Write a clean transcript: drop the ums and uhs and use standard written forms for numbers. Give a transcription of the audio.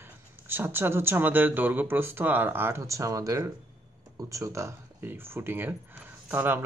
7 7 হচ্ছে আমাদের দৈর্ঘ্য প্রস্থ আর 8 হচ্ছে আমাদের উচ্চতা এই ফুটিংয়ের। তাহলে আমরা